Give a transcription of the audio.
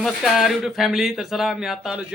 नमस्कार YouTube family. तर चला, मी आता आलो.